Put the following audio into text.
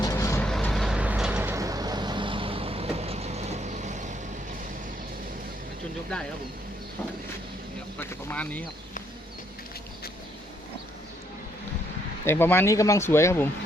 ชนยกได้ครับผม นี่ครับก็จะประมาณนี้ครับ แต่งประมาณนี้กำลังสวยครับผม